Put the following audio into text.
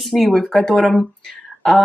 Счастливый, в котором